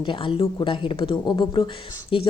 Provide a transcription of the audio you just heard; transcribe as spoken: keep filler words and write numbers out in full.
ಅಂದರೆ ಅಲ್ಲೂ ಕೂಡ ಇಡ್ಬೋದು. ಒಬ್ಬೊಬ್ಬರು ಈಗ.